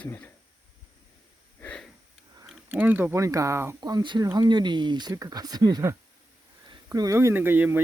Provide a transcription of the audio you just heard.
오늘도 보니까 꽝 칠 확률이 있을 것 같습니다. 그리고 여기 있는 거 뭐.